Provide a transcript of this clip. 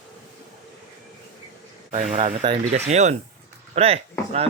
Ay, marami tayong bigas ngayon. Pre, marami.